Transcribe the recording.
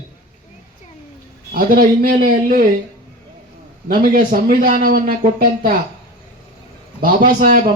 ಅದರ ಹಿನ್ನೆಲೆಯಲ್ಲಿ ನಮಗೆ ಸಂವಿಧಾನವನ್ನು ಕೊಟ್ಟಂತ ಬಾಬಾ ಸಾಹೇಬ್.